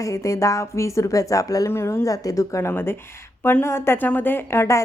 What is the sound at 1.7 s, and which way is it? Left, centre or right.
A woman's voice, left.